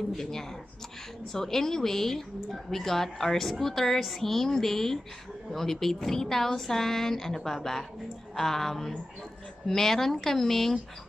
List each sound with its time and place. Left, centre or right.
0.1 s a woman's voice: centre